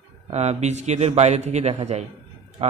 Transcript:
বীজকে এদের বাইরে থেকে দেখা যায়।